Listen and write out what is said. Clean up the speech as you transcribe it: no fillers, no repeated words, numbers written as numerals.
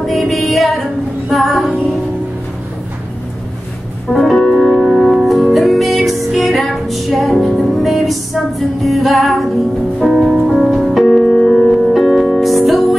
May be out of my mind. There may be skin I can shed, there may be something divine. 'Cause the